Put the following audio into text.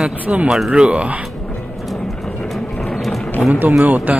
这么热，我们都没有带。